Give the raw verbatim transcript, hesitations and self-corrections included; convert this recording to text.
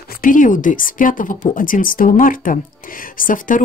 В периоды с пятого по одиннадцатое марта, со второго.